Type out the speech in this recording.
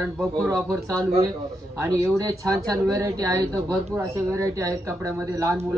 Bumper offer चालू आहे आणि एवढे छान छान व्हेरायटी आहेत, भरपूर असे व्हेरायटी आहेत कपड्यामध्ये लहान मुलं.